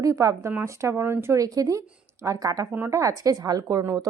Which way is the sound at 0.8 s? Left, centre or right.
Right.